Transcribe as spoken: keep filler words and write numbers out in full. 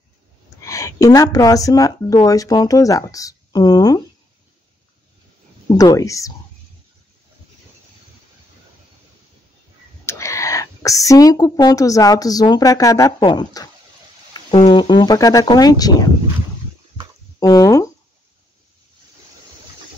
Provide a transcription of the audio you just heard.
E na próxima, dois pontos altos. Um, dois. Cinco pontos altos, um para cada ponto. Um, um para cada correntinha. Um,